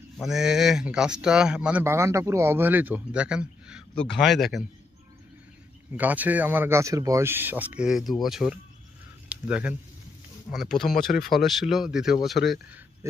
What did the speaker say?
মানে গাছটা মানে বাগানটা পুরো অবহেলিত। দেখেন তো ঘাই দেখেন গাছে, আমার গাছের বয়স আজকে 2 বছর। দেখেন মানে প্রথম বছরই ফল এসেছিলো, দ্বিতীয় বছরে।